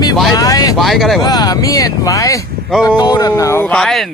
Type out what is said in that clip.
มีหวาย หวายก็ได้บ่ เออ มีหวาย โอ้ โตนั่นน่ะ ครับ หวาย